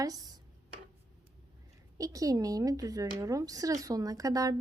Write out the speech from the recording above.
Ters. 2 ilmeğimi düz örüyorum. Sıra sonuna kadar.